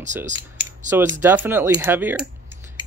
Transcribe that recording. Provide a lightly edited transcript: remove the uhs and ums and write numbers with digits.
ounces. So it's definitely heavier.